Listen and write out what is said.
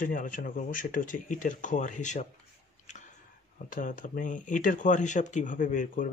নিয়ে আলোচনা করব সেটা হচ্ছে ইটের খোয়ার হিসাব। অর্থাৎ আপনি ইটের খোয়ার হিসাব কিভাবে বের করবেন।